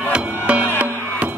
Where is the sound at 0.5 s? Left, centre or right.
Right.